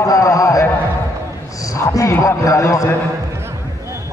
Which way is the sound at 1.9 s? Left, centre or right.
Left.